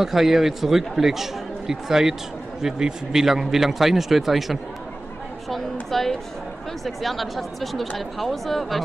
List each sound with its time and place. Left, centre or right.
0.0 s a woman's voice: centre